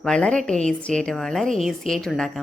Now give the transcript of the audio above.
വളരെ ടേസ്റ്റി ആയിട്ട് വളരെ ഈസി ആയിട്ട് ഉണ്ടാക്കാൻ.